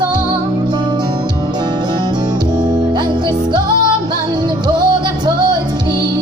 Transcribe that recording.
Kanske ska man våga ta ett kliv.